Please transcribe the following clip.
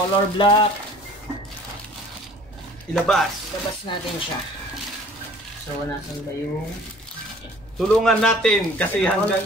Color black. Ilabas. Ilabas natin siya. So, nasan ba yung... Tulungan natin kasi hanggang